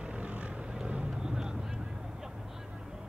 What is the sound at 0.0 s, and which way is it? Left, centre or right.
Vehicle, right.